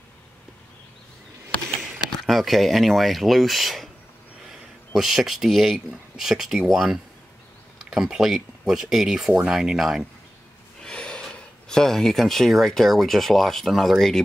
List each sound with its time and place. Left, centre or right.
2.2 s speech: centre
10.8 s speech: centre